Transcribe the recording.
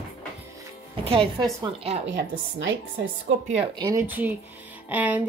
Okay, first one out, we have the snake. So Scorpio energy. And